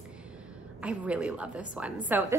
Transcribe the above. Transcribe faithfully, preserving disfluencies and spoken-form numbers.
I really love this one. So this